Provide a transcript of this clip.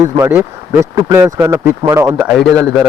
Use ಮಾಡಿ best ಪ್ಲೇಯರ್ಸ್ಗಳನ್ನ ಪಿಕ್ ಮಾಡೋ ಒಂದು ಐಡಿಯಾದಲ್ಲಿದ್ದಾರೆ.